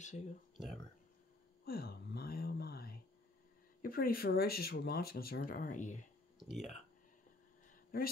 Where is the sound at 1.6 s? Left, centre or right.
Left.